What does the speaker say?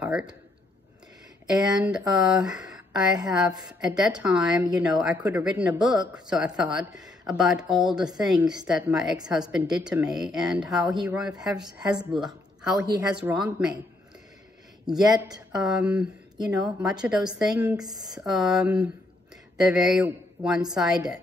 Heart. And I have, at that time, you know, I could have written a book, so I thought, about all the things that my ex-husband did to me and how he has wronged me. Yet, you know, much of those things, they're very one-sided.